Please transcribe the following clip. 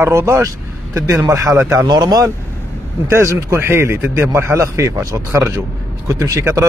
ال rodage تديه المرحلة تاع normal، انت لازم تكون حيلي تديه بمرحلة خفيفة شغل تخرجوا كنت تمشي.